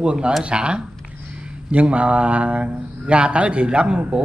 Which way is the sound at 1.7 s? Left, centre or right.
Right.